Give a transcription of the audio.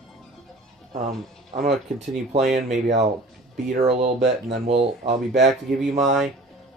I'm going to continue playing. Maybe I'll beat her a little bit, and then I'll be back to give you my